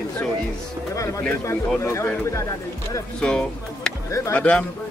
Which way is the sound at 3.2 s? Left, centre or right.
Centre.